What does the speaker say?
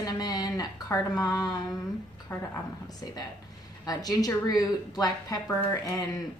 Cinnamon, cardamom, I don't know how to say that. Ginger root, black pepper, and